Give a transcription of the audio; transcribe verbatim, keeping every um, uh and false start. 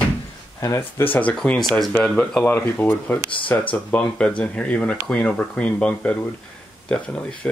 And it's, this has a queen size bed, but a lot of people would put sets of bunk beds in here. Even a queen over queen bunk bed would definitely fit.